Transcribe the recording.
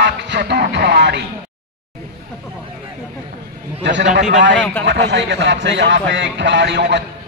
चतुर खिलाड़ी। जैसे नंबर 9 मठासाही की तरफ से यहाँ पे खिलाड़ियों का।